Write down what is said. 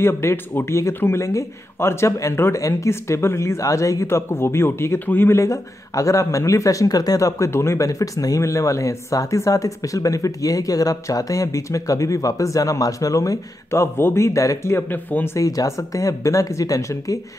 Updates OTA के through मिलेंगे और जब एंड्रॉयड N की स्टेबल रिलीज आ जाएगी तो आपको वो भी OTA के थ्रू ही मिलेगा। अगर आप मैनुअली फ्लैशिंग करते हैं तो आपको दोनों ही बेनिफिट्स नहीं मिलने वाले हैं। साथ ही साथ एक स्पेशल बेनिफिट ये है कि अगर आप चाहते हैं बीच में कभी भी वापस जाना मार्शमेलो में तो आप वो भी डायरेक्टली अपने फोन से ही जा सकते हैं बिना किसी टेंशन के।